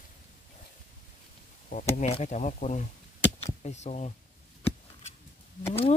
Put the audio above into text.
บอกแม่ๆ เขาเจ้ามากลไปส่ง